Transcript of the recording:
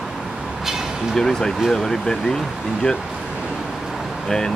Injuries are here very badly injured, and.